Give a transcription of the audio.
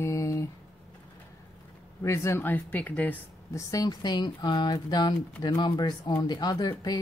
reason I've picked this. The same thing I've done the numbers on the other page.